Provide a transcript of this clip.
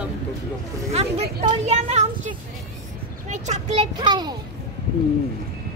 हम विक्टोरिया में हम चॉकलेट खाए हैं।